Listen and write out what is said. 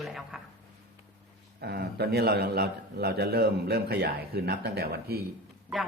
แล้วค่ะ ตอนนี้เราจะเริ่มขยายคือนับตั้งแต่วันที่ ยัง